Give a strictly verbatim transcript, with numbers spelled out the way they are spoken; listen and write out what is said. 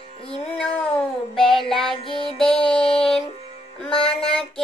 ಇನ್ನೂ ಬೆಳಗಿದೆ ಮನಕ್ಕೆ.